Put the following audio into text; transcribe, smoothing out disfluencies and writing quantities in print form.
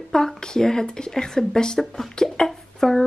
Pakje. Het is echt het beste pakje ever.